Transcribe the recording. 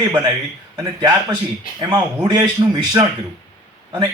બનાવી અને ત્યાર પછી એમાં વુડ એશનું મિશ્રણ કર્યું અને.